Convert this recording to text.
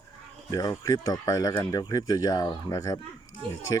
เดี๋ยวคลิปต่อไปแล้วกันเดี๋ยวคลิปจะยาวนะครับเช็ค